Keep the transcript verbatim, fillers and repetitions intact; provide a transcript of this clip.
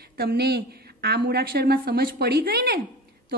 તમને આ મૂળાક્ષરમાં સમજ પડી ગઈ ને? તો.